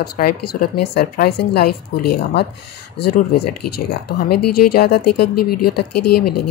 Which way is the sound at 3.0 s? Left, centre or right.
Left.